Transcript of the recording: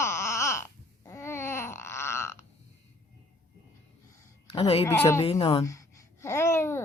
Ano ibig sabihin nun?